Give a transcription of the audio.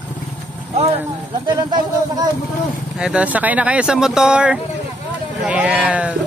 Ayan. Lantay, lantay, sakay, motor. Ito, sakay na kayo sa motor. Ayan.